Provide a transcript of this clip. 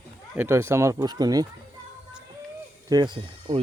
এটা হচ্ছে আমার পুষ্করিণী, ঠিক আছে। ওই।